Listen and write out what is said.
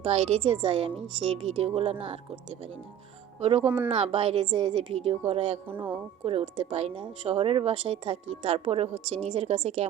বাইরে যে যাই আমি সেই ভিডিওগুলো না আর করতে পারি না, ওরকম না বাইরে যেয়ে যে ভিডিও করা এখনও করে উঠতে পারি না। শহরের বাসায় থাকি, তারপরে হচ্ছে নিজের কাছে কেমন।